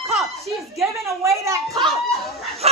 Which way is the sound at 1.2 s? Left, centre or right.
Centre.